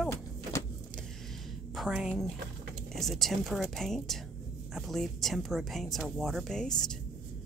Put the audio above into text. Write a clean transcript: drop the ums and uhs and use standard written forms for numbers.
Prang is a tempera paint. I believe tempera paints are water-based.